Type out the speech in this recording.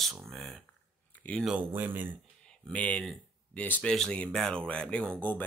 Man. You know women, men, especially in battle rap, they gonna go back.